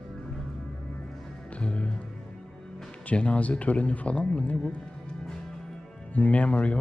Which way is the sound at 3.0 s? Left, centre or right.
Left.